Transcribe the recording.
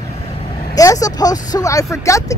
As opposed to, I forgot the